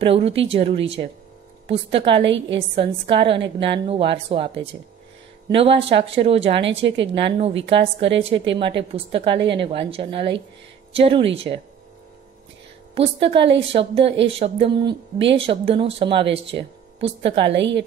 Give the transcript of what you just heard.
પ્રવૃત્તિ જરૂરી છે. પુસ્તકાલય એ સંસ્કાર અને જ્ઞાનનો વારસો આપે છે. નવા સાક્ષરો જાણે છે કે જ્ઞાનનો વિકાસ કરે છે, તે માટે પુસ્તકાલય અને વાંચનાલય જરૂરી છે. પુસ્તકાલય શબ્દ એ શબ્દ બે શબ્દોનો સમાવેશ છે. પુસ્તકાલય.